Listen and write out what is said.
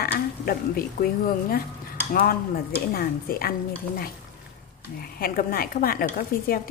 Đậm vị quê hương nhé. Ngon mà dễ làm, dễ ăn như thế này. Hẹn gặp lại các bạn ở các video.